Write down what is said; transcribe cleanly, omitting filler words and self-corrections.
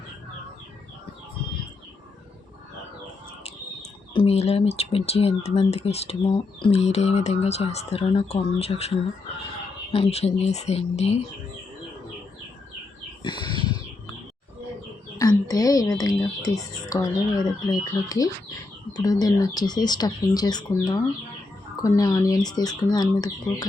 మీలో మిర్చి బజ్జీ ఎంతమందికి ఇష్టమో, మీరే విధంగా చేస్తారో నాకు కామెంట్ సెక్షన్లో మెన్షన్ చేసేయండి. అంతే, ఈ విధంగా తీసేసుకోవాలి వేరే ప్లేట్లోకి. ఇప్పుడు దీన్ని వచ్చేసి స్టఫింగ్ చేసుకుందాం. కొన్ని ఆనియన్స్ తీసుకుని దాని మీద ఉప్పు.